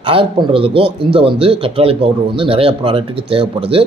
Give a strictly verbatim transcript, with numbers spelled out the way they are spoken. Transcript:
Add பண்ணுறதுக்கும் இந்த வந்து கற்றாழை பவுடர் வந்து நிறையா ப்ராடக்ட்டுக்கு தேவைப்படுது.